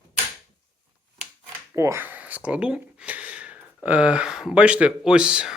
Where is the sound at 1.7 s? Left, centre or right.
Right.